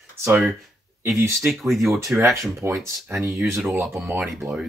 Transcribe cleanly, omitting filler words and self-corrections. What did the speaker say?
So if you stick with your 2 action points and you use it all up on Mighty Blow,